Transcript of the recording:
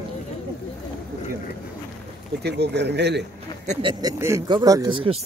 Putin ko germeli. Pak.